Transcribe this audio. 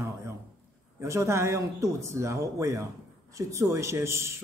好用。有时候他还用肚子啊或胃啊去做一些。